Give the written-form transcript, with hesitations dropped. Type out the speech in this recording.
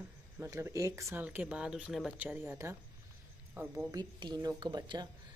मतलब 1 साल के बाद उसने बच्चा दिया था, और वो भी तीनों का बच्चा।